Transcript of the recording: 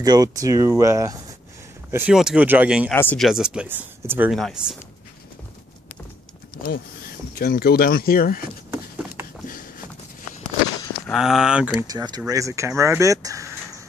Go to, if you want to go jogging, I suggest this place. It's very nice. Oh, you can go down here. I'm going to have to raise the camera a bit.